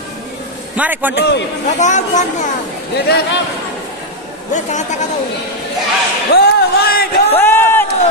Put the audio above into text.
मार एक पॉइंट।